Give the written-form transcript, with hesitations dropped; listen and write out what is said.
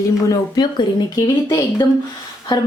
લીંબુનો ઉપયોગ કરીને કેવી રીતે એકદમ.